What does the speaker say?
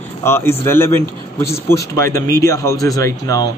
is relevant, which is pushed by the media houses right now.